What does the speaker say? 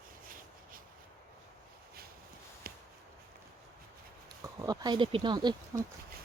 ขออภัยด้วยพี่น้องเอ้ย